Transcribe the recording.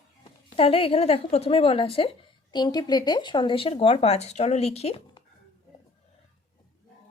তাহলে এখানে দেখো প্রথমে বলা আছে তিনটি প্লেটে সন্দেশের গড় 5। চলো লিখি।